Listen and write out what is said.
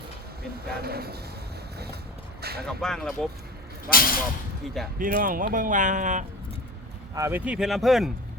เป็นการ นะครับว่างระบบ ว่างกรอบที่จะ พี่น้องมาเบิ่งว่า เวทีเพชรลำเพิ่น